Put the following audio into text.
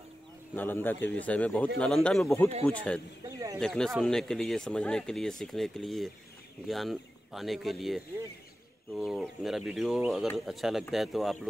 नालंदा के विषय में। बहुत नालंदा में बहुत कुछ है देखने सुनने के लिए, समझने के लिए, सीखने के लिए, ज्ञान पाने के लिए। तो मेरा वीडियो अगर अच्छा लगता है तो आप लोग।